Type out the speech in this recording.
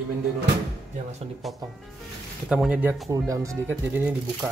Diemin dulu, dia langsung dipotong. Kita maunya dia cool down sedikit, jadi ini dibuka.